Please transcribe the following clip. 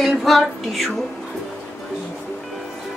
Silver tissue.